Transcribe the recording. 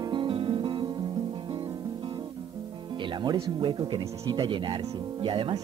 El amor es un hueco que necesita llenarse y además.